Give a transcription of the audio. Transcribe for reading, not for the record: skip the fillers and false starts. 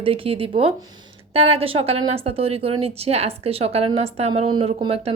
দেখিয়ে দিব। তার আগে সকালের নাস্তা তৈরি করে নিচ্ছি। আজকে সকালের নাস্তা আমার অন্যরকম একটা।